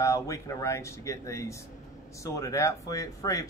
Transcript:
We can arrange to get these sorted out for you free of